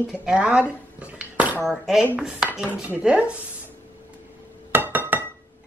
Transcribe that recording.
To add our eggs into this.